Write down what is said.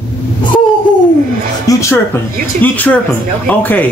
Ooh, you tripping. You tripping. Okay.